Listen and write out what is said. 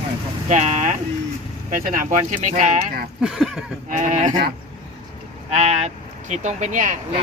จ๋า ไปสนามบอลใช่ไหมคะ ขี่ตรงไปเนี่ย